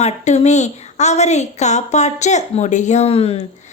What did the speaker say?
மட்டுமே அவரை காப்பாற்ற முடியும்.